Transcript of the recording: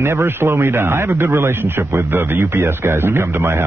Never slow me down. I have a good relationship with the UPS guys who come to my house.